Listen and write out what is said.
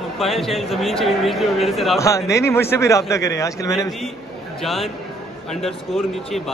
File शायद ज़मीन शमीन भेज दो मेरे से राब्ता। हाँ, नहीं, मुझसे भी राब्ता करें। आजकल मैंने जान अंडरस्कोर नीचे।